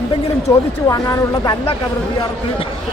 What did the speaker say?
എന്തെങ്കിലും ചോദിച്ചു വാങ്ങാനുള്ളതല്ല ഖബർ സിയാറത്ത്.